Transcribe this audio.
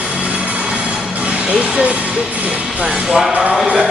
ACES Boot Camp class.